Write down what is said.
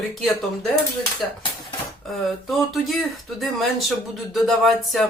Брикетом держиться, то тоді туди менше будуть додаватися.